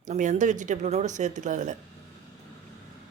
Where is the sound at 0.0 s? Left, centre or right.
Right.